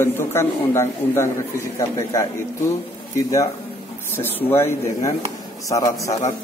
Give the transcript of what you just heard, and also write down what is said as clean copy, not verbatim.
Bentukan undang-undang revisi KPK itu tidak sesuai dengan syarat-syarat.